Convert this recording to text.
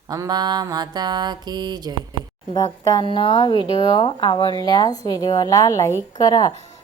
अंबा माता की जय. भक्तांनो, व्हिडिओ आवडल्यास व्हिडिओला लाईक करा.